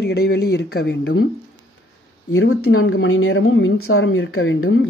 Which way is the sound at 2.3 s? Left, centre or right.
Left.